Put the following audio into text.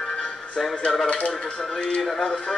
Sammy's got about a 40% lead. Another.